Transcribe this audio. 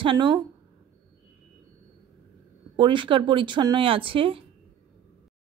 পরিষ্কার পরিচ্ছন্নই আছে।